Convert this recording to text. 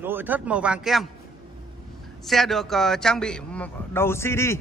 Nội thất màu vàng kem. Xe được trang bị đầu CD.